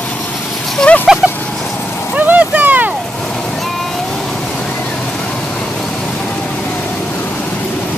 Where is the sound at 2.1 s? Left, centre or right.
Right.